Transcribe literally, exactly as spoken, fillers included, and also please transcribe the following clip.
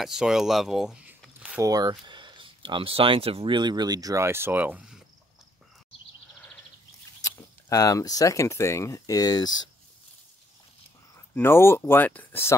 Soil level for um, signs of really, really dry soil. Um, second thing is know what